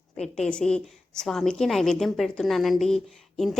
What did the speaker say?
పెట్టేసి స్వామికి నైవేద్యం పెడుతున్నానండి. ఇంతే.